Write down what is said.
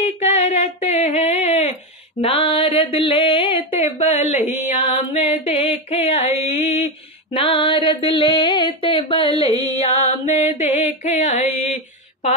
करत हैं। नारद लेते बलैया मैं देख आई, नारद लेते बलैया मैं देख आई।